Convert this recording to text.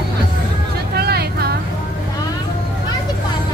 ชุดเท่าไหร่คะ 50 บาท.